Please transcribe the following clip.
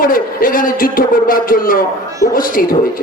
করে এখানে যুদ্ধ করবার জন্য উপস্থিত হয়েছে।